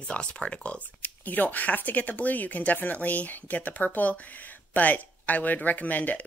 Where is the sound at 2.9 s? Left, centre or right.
Left.